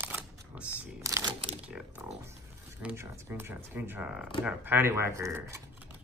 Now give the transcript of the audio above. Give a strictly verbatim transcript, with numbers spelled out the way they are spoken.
Let's see what we get though. Screenshot, screenshot, screenshot. We got a Patty Whacker.